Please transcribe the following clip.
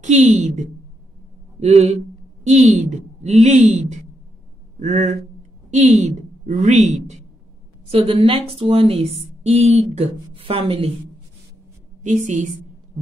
Kid, L, id, lead, R, id, read. So the next one is Ig family. This is.